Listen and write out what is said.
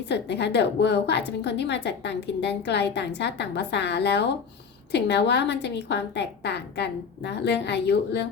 สุดนะคะ The World ก็อาจจะเป็นคนที่มาจากต่างถิ่นแดนไกลต่างชาติต่างภาษาแล้ว ถึงแม้ว่ามันจะมีความแตกต่างกันนะเรื่องอายุเรื่อง